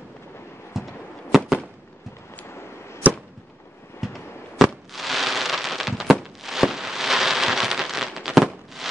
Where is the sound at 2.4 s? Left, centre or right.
Left.